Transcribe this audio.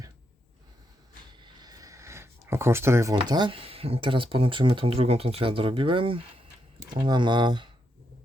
Około 4 V. I teraz podłączymy tą drugą, tą, co ja dorobiłem. Ona ma